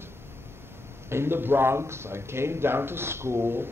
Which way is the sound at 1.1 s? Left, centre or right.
Right.